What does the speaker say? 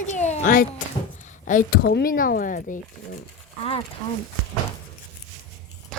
아이, 덤이 나와야 돼, 지금. 아, 다음.